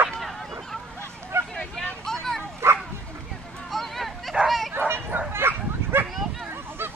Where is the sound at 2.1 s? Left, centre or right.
Centre.